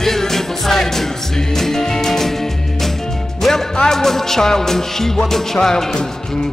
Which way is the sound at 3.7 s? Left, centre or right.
Centre.